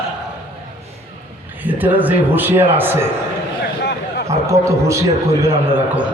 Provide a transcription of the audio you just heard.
এতেরা যে হুঁশিয়ার আছে, আর কত হুঁশিয়ার করবেন আপনারা? কোন?